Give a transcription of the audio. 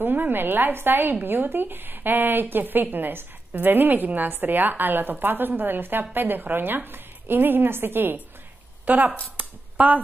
Με lifestyle, beauty και fitness. Δεν είμαι γυμνάστρια, αλλά το πάθος μου τα τελευταία 5 χρόνια είναι γυμναστική. Τώρα, πάθος.